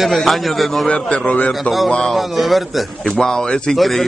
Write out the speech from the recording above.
Años de no verte, Roberto. Wow. De verte. Wow, es increíble.